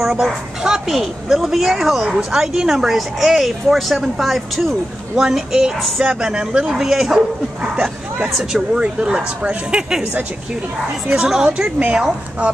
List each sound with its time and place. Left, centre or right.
0.0 s a woman's voice: centre
5.8 s a woman's voice: centre
6.0 s speech: centre
11.1 s speech: centre